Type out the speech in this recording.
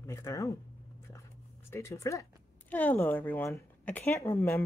make their own. So stay tuned for that. Hello everyone. I can't remember.